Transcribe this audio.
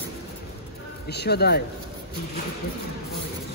Еще дай.